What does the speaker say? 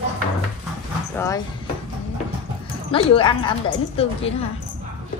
Rồi. Nó vừa ăn anh để nước tương chi nữa hả?